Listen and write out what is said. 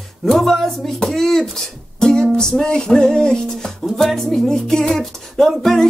Nur weil es mich gibt, gibt's mich nicht. Und wenn's mich nicht gibt, dann bin ich